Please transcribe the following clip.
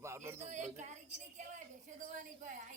Powder એ તો એક કારીગીરી કહેવાય, ભેંસો દોવાની કોઈ.